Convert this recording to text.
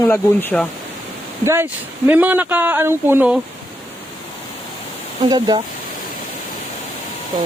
Lagoon siya. Guys, may mga naka anong puno. Ang ganda. So,